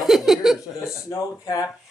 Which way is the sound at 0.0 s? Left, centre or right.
Centre.